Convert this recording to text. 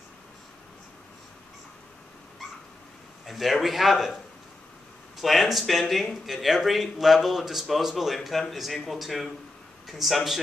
And there we have it. Planned spending at every level of disposable income is equal to consumption.